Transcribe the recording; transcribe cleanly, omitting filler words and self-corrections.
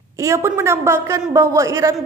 Ia pun menambahkan bahwa Iran